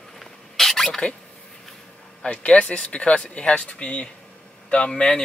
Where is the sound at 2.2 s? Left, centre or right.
Left.